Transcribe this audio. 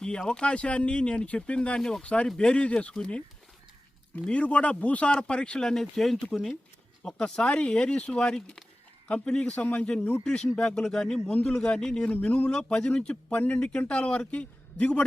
ఈ అవకాశాన్ని నేను చెప్పిన దాన్ని ఒకసారి బేరీ చేసుకుని మీరు కూడా భూసార పరీక్షలు అనేది చేయించుకుని ఒక్కసారి ఏరీస్ వారి కంపెనీకి సంబంధించిన న్యూట్రిషన్ బ్యాగులు కానీ మందులు కానీ నేను మినుములో 10 నుంచి 12 క్వింటాల వరకు దిగుబడి.